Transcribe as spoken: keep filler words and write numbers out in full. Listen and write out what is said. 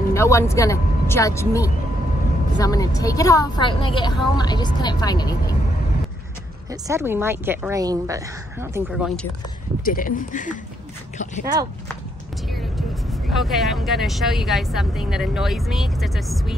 No one's gonna judge me because I'm gonna take it off right when I get home. I just couldn't find anything. It said we might get rain, but I don't think we're going to. Did it. Got it. No. Okay, I'm gonna show you guys something that annoys me because it's a sweet